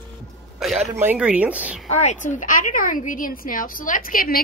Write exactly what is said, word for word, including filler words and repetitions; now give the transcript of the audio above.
I added my ingredients. Alright, so we've added our ingredients now, so let's get mixing.